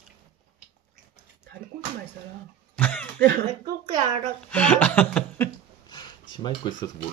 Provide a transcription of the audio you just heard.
다리 꼬지 말 사람. 어떻게 알았어? 치마 입고 있어서 모르.